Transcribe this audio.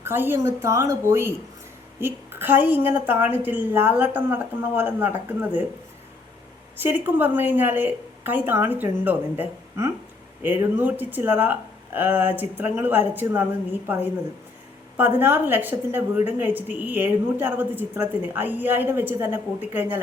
കൈ അങ്ങ് താണു പോയി. ഈ കൈ ഇങ്ങനെ താണിട്ട് ലാലാട്ടം നടക്കുന്ന പോലെ നടക്കുന്നത് ശരിക്കും പറഞ്ഞു കഴിഞ്ഞാൽ കൈ താണിട്ടുണ്ടോ നിന്റെ? 700 ചില്ലറ ചിത്രങ്ങൾ വരച്ചെന്നാണ് നീ പറയുന്നത്. 16 ലക്ഷത്തിന്റെ വീടും കഴിച്ചിട്ട് ഈ 760 ചിത്രത്തിന് 5000 വെച്ച് തന്നെ കൂട്ടിക്കഴിഞ്ഞാൽ.